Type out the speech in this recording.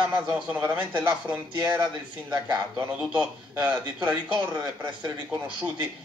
Amazon sono veramente la frontiera del sindacato, hanno dovuto addirittura ricorrere per essere riconosciuti.